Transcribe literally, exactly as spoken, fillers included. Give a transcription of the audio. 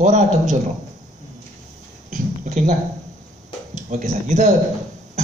போராட்டம் சொல்கிறோம். ஓகேங்களா? ஓகே சார், இதை.